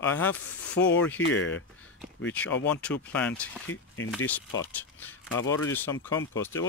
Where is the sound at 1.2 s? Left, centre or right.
Left.